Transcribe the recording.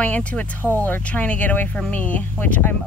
Going into its hole or trying to get away from me, which I'm